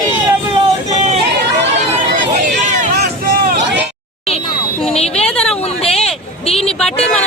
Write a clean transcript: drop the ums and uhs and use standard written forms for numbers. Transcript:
నివేదన ఉందే, దీన్ని బట్టి మనం.